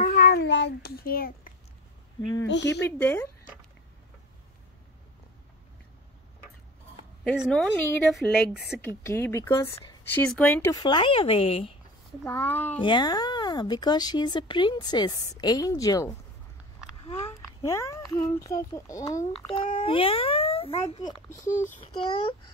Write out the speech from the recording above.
I have legs. Look. Keep it there. There is no need of legs, Kiki, because she's going to fly away. Fly? Yeah, because she is a princess, angel. Huh? Yeah. Princess angel? Yeah. But she's still